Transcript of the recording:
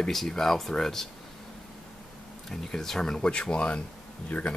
IBC valve threads, and you can determine which one you're going